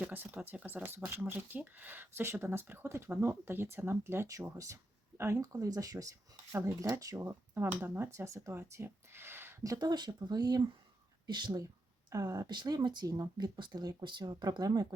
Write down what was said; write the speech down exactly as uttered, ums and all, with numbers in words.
Яка ситуація, яка зараз у вашому житті, все, що до нас приходить, воно дається нам для чогось, а інколи і за щось. Але для чого вам дана ця ситуація? Для того, щоб ви пішли, пішли емоційно, відпустили якусь проблему, якусь.